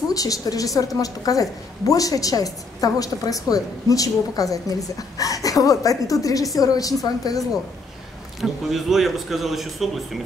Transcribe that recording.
Случай, что режиссер это может показать. Большая часть того, что происходит, ничего показать нельзя. Вот, поэтому тут режиссеру очень с вами повезло. Ну, повезло, я бы сказал, еще с областью.